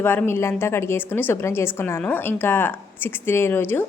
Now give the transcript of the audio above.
వారం ఇల్లంతా కడిగేసుకుని శుభ్రం చేసుకున్నాను. ఇంకా 6th day రోజు.